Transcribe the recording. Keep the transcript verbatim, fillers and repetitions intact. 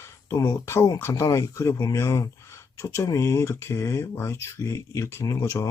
또 뭐 타원 간단하게 그려보면 초점이 이렇게 Y축에 이렇게 있는 거죠.